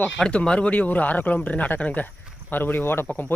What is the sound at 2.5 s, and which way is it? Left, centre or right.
Speech, left.